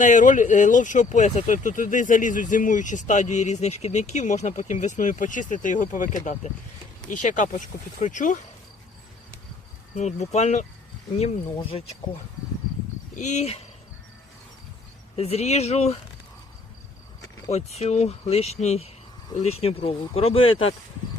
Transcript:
Роль ловчого пояса, тобто туди залізуть зимуючі стадії різних шкідників, можна потім весною почистити його і повикидати. І ще капочку підкручу. Ну, от буквально немножечко. І зріжу оцю лишню проволоку. Робили так.